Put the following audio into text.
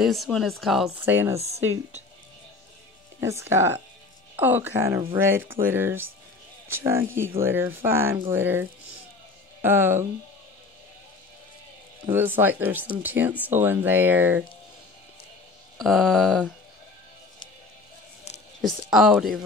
This one is called Santa's Suit. It's got all kind of red glitters, chunky glitter, fine glitter. It looks like there's some tinsel in there. Just all different.